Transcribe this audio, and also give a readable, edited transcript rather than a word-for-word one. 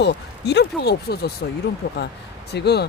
이름표가 없어졌어. 이름표가 지금.